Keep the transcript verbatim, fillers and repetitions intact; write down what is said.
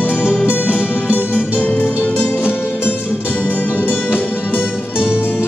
(no speech)